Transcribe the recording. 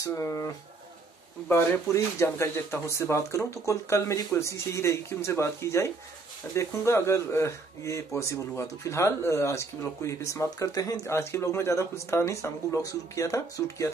बारे में पूरी जानकारी रखता हूँ, उससे बात करूँ। तो कल मेरी कोशिश यही रहेगी कि उनसे बात की जाए, देखूंगा अगर ये पॉसिबल हुआ तो। फिलहाल आज के ब्लॉग को यहीं पे समाप्त करते हैं। आज के ब्लॉग में ज़्यादा कुछ था नहीं, शाम को ब्लॉग शूट किया था।